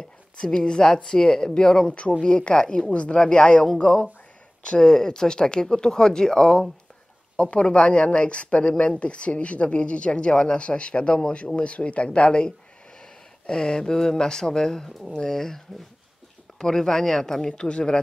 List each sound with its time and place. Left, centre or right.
0.6 s speech: left
2.9 s speech: left
3.2 s speech: left
7.7 s speech: left; by 17.5 s centre
17.5 s speech: left